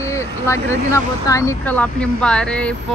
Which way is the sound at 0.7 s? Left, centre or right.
Centre.